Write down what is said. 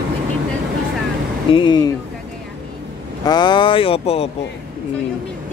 Yung tinda ng isa, gagayahin. Ay, opo, opo. So yung milk.